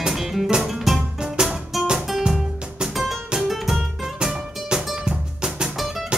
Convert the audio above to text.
(no speech)